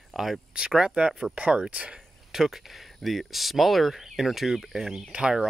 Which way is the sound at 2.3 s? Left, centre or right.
Centre.